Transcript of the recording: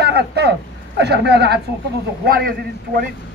Aṭṭas. Maca xmi ɣa ad tṣewwteḍ, uzux waryaz i din twalid,